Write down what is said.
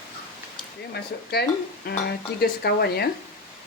Okey, masukkan 3 sekawan ya.